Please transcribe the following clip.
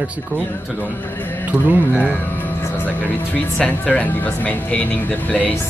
Mexico? In Tulum. Tulum. And this was like a retreat center, and we was maintaining the place.